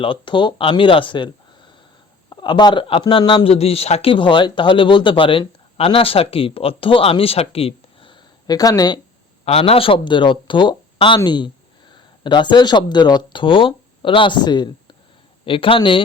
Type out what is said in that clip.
অর্থ আমি রাসেল। আবার আপনার নাম যদি সাকিব হয় তাহলে বলতে পারেন আনা সাকিব, অর্থ আমি সাকিব। এখানে আনা শব্দের অর্থ আমি, রাসেল শব্দের অর্থ রাসেল। এখানে।